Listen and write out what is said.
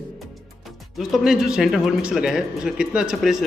दोस्तों अपने जो centre hold mixer लगाया है उसका कितना अच्छा प्रेस।